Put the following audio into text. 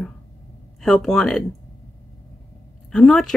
Help wanted. I'm not your